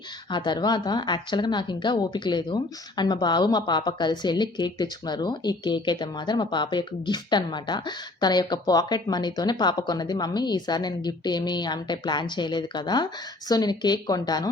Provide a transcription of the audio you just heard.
ఆ తర్వాత యాక్చువల్గా నాకింకా ఓపిక లేదు. అండ్ మా బాబు, మా పాప కలిసి ఎళ్లి కేక్ తెచ్చుకున్నారు. ఈ కేక్ అయితే మాత్రం మా పాప యొక్క గిఫ్ట్ అనమాట. తన యొక్క పాకెట్ మనీతోనే పాప కొన్నది. మమ్మీ ఈసారి నేను గిఫ్ట్ ఏమీ అంటే ప్లాన్ చేయలేదు కదా! సో, నేను కేక్ కొంటాను.